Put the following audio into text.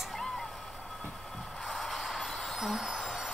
Tamam.